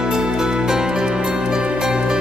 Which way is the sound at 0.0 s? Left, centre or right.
Centre.